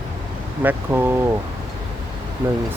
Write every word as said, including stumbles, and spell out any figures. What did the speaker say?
แมคโคร หนึ่ง